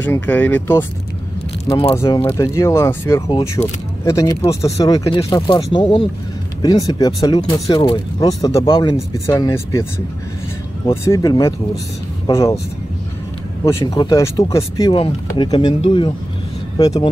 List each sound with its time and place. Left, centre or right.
0.0 s speech: centre
1.7 s speech: centre
11.1 s speech: centre
13.7 s speech: centre